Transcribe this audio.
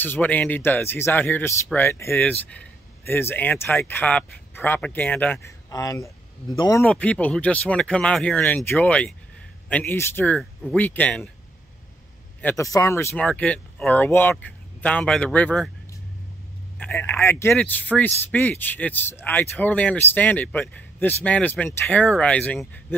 This is what Andy does. He's out here to spread his anti-cop propaganda on normal people who just want to come out here and enjoy an Easter weekend at the farmer's market or a walk down by the river. I get it's free speech. I totally understand it, but this man has been terrorizing.